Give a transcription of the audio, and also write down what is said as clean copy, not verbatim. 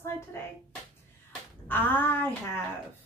Today, I have